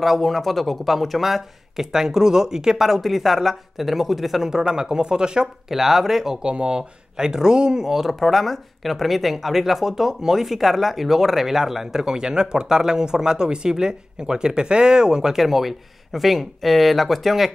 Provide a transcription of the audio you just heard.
RAW es una foto que ocupa mucho más, que está en crudo y que para utilizarla tendremos que utilizar un programa como Photoshop, que la abre, o como Lightroom o otros programas que nos permiten abrir la foto, modificarla y luego revelarla, entre comillas, no exportarla en un formato visible en cualquier PC o en cualquier móvil. En fin, la cuestión es